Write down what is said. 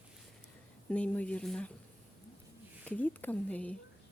Неймовірна квітка в неї.